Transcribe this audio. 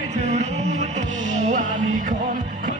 เธอรู้ตัวว่ามีคนคน